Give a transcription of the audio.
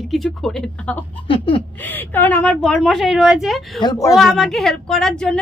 কিছু করে দাও, কারণ আমার বরমশাই রয়েছে, ও আমাকে হেল্প করার জন্য।